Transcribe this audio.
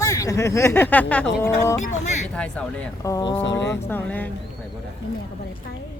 โอ้ ที่บ่มา ที่ไทยเสาแรง อ๋อ เสาแรง เสาแรง ไปบ่ได้ แม่ก็บ่ได้ไป